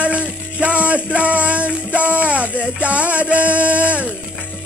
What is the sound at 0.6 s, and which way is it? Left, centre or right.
Music, right.